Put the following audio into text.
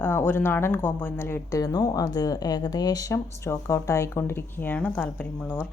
ഒരു നാടൻ കോംബോ ഇന്നലെ ഇട്ടിരുന്നു. അത് ഏകദേശം സ്റ്റോക്ക് ഔട്ട് ആയിക്കൊണ്ടിരിക്കുകയാണ്. താല്പര്യമുള്ളവർ.